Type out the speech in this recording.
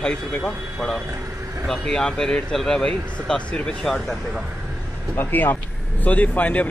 28 रुपये का पड़ा। बाकी यहाँ पे रेट चल रहा है भाई 87 रुपये 66 पैसे का। बाकी यहाँ सो जी फाइनली।